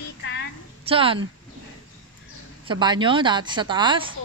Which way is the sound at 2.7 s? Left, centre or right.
Centre.